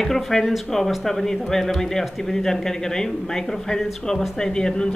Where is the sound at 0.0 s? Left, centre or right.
Centre.